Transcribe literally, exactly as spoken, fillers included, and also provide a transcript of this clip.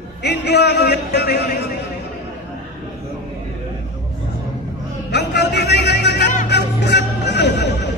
Indua mo yan. Bang kau di maingat magkataw.